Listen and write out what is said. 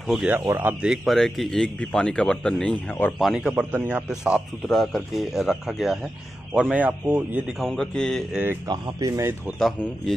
हो गया और आप देख पा रहे हैं कि एक भी पानी का बर्तन नहीं है और पानी का बर्तन यहाँ पे साफ़ सुथरा करके रखा गया है। और मैं आपको ये दिखाऊंगा कि कहाँ पे मैं धोता हूँ। ये।